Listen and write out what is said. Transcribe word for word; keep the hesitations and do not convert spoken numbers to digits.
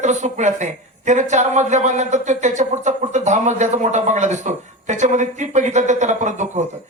त्याला सुख मिळत नाही. त्याने चार मजल्या बांधल्यानंतर तो त्याच्या पुढचा पुढचा दहा मजल्याचा मोठा बंगला दिसतो, त्याच्यामध्ये ती बघितलं तर त्याला परत दुःख होतं.